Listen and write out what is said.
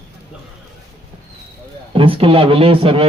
Priscilla village survey.